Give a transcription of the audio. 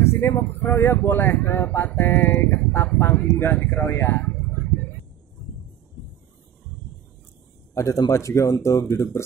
Sini mau ke Kroya boleh, ke Pantai Ketapang Indah di Kroya. Ada tempat juga untuk duduk.